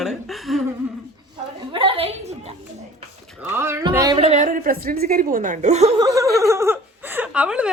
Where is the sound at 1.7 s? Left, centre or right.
Centre.